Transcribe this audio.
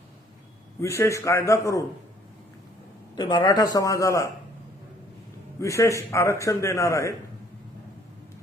विशेष कायदा करून ते मराठा समाजाला विशेष आरक्षण देणार आहेत.